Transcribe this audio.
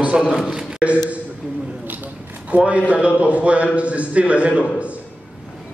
Consultant. Quite a lot of work is still ahead of us.